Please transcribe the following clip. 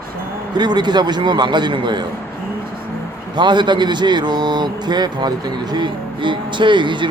그립을 이렇게 잡으시면 망가지는 거예요. 방아쇠 당기듯이 이렇게 방아쇠 당기듯이 이 채 의지를.